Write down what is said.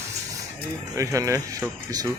এখানে সব কিছু।